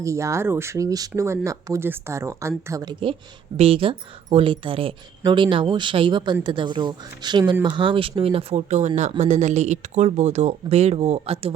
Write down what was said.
ಯಾರು ಶ್ರೀ ವಿಷ್ಣುವನ್ನು ಪೂಜಿಸ್ತಾರೋ ಅಂಥವರಿಗೆ ಬೇಗ ಒಲಿತಾರೆ. ನೋಡಿ, ನಾವು ಶೈವ ಪಂಥದವರು ಶ್ರೀಮನ್ ಮಹಾವಿಷ್ಣುವಿನ ಫೋಟೋವನ್ನು ಮನೆಯಲ್ಲಿ ಇಟ್ಕೊಳ್ಬೋದು ಬೇಡವೋ ಅಥವಾ.